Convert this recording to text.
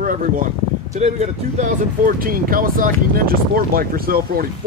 For everyone. Today we got a 2014 Kawasaki Ninja Sportbike for sale for only